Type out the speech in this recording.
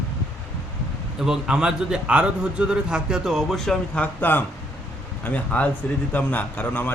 এবং আমার যদি আরও ধৈর্য ধরে থাকতে হতো অবশ্যই আমি থাকতাম, আমি হাল ছেড়ে দিতাম না, কারণ আমার।